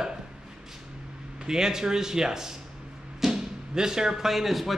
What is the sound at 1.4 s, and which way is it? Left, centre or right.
A man's voice, centre.